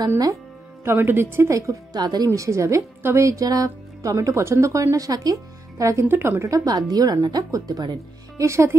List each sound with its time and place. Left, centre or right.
0.8 s a woman's voice: right
2.0 s speech: right
2.2 s speech: right
6.0 s a woman's voice: right
6.4 s speech: right
8.5 s a woman's voice: right